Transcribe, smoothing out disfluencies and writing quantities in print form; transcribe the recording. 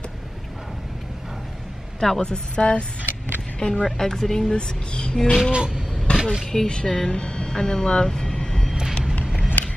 That was a success, and we're exiting this cute location. I'm in love.